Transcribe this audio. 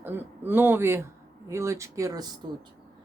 Нові гілочки ростуть.